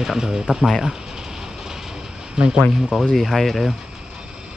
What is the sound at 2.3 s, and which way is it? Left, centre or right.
Speech, centre.